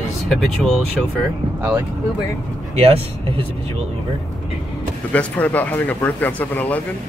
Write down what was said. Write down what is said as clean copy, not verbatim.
His habitual chauffeur, Alec. Uber. Yes, his habitual Uber. The best part about having a birthday on 7-Eleven?